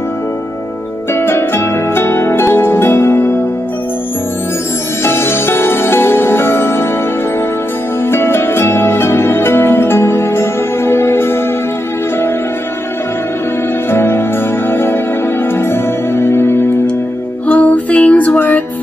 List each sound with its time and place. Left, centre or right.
1.1 s harp: left
5.0 s music: left
8.0 s music: left
13.8 s music: left
17.5 s music: centre